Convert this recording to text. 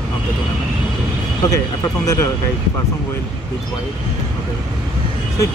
Of the tournament. Okay. Apart from that, I performed well with white. Okay. So.